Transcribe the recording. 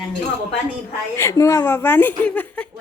นัวบ่ปานนี้ไผ นัวบ่ปานนี้